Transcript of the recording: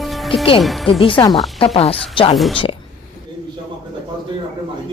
કે કેમ તે દિશામાં તપાસ ચાલુ છે. એ દિશામાં આપણે તપાસ કરીને આપણે માહિતી.